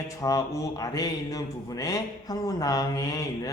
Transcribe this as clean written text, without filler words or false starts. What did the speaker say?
좌우 아래에 있는 부분에 항문낭에 있는